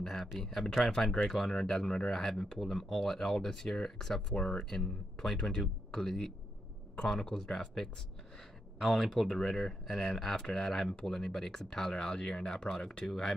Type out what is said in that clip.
Happy. I've been trying to find Drake London or Desmond Ridder. I haven't pulled them all at all this year, except for in 2022 Chronicles draft picks. I only pulled the Ridder, and then after that, I haven't pulled anybody except Tyler Allgeier in that product too. I